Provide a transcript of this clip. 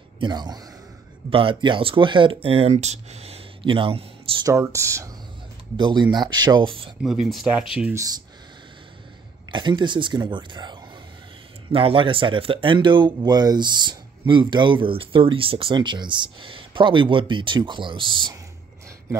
You know, but yeah, let's go ahead and, you know, start building that shelf, moving statues. I think this is going to work though. Now, like I said, if the Endo was moved over 36 inches, probably would be too close.